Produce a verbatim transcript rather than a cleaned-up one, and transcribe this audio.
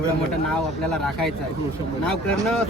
एवढं मोठं नाव आपल्याला राखायचं आहे, नाव करणं.